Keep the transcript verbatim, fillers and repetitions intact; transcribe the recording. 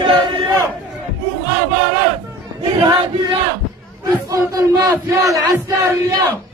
مخابرات إرهابية، تسقط المافيا العسكرية.